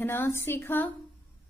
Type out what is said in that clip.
सीखा।